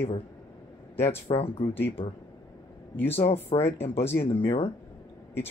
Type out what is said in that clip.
Dad's frown grew deeper. You saw Fred and Buzzy in the mirror? He